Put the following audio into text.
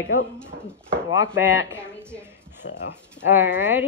Like, oh, walk back. Yeah, me too. So, alrighty.